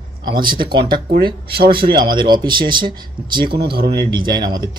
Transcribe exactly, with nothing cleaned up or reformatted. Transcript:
আমাদের সাথে কন্ট্যাক্ট করে সরাসরি আমাদের অফিসে এসে যে কোনো ধরনের ডিজাইন আমাদের।